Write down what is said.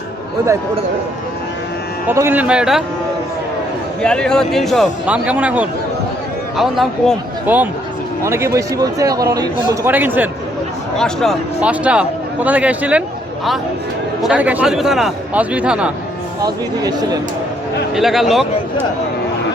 ওই ভাই, ওটা দাও। কত কিনলেন ভাই এটা? 42,300। দাম কেমন এখন? এখন দাম কম। কম। অনেকে বেশি বলছে, আবার অনেকে কম বলছে। কটা কিনছেন? পাঁচটা। পাঁচটা। কোথা থেকে এসেছিলেন? কোথা থেকে এসেছিলেন? পাঁচবিবি থানা। পাঁচবিবি থানা, পাঁচবিবি থেকে এসেছিলেন, এলাকার লোক।